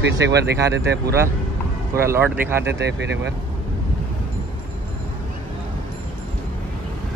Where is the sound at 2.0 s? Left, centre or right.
Centre.